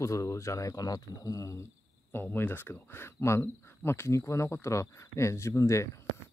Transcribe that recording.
ことじゃないかなと、まあ、思い出すけど、まあ、気に食わなかったら、ね、自分で。